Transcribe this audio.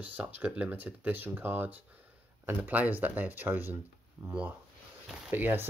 Such good limited edition cards, and the players that they have chosen, mwah. But yes,